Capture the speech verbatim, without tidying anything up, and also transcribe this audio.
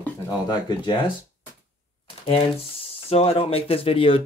and all that good jazz. And so I don't make this video